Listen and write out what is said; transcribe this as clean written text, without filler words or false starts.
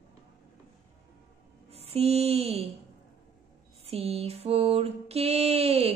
C. C for cake.